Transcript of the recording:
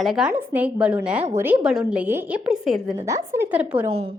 அழகான ஸ்னேக் பலூனை ஒரே பலூன்லேயே எப்படி செய்யறதுன்னு தான் சொல்லித்தர போகிறோம்.